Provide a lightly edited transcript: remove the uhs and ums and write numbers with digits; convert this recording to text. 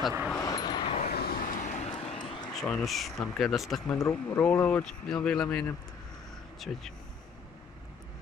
Hát sajnos nem kérdeztek meg róla, hogy mi a véleményem. Úgyhogy.